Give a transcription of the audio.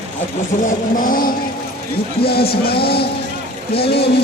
આ ગુજરાતમાં ઇતિહાસમાં પહેલો.